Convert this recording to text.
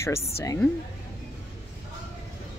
Interesting.